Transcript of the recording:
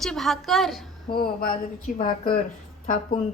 भाकर. हो, बाजरीची भाकर थापून.